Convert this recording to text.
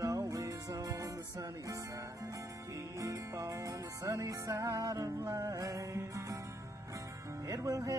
Always on the sunny side. Keep on the sunny side of life. It will help.